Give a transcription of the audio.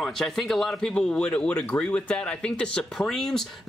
I think a lot of people would agree with that. I think the Supremes,